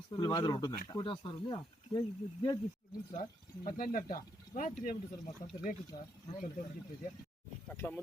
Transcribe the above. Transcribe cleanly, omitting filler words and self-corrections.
పులి మాదిరి ఉంటుందంట. కొట్టేస్తారు సార్. అట్లా అన్నట్ట రాత్రి ఏమిటి సార్ మాకు అంత రేకు సార్ చెప్పేసి. అట్లా.